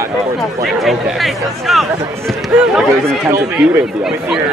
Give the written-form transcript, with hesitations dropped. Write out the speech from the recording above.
Towards the player. Okay. If it was an attempt to beat, it would be okay.